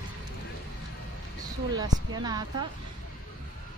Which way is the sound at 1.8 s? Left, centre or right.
Centre.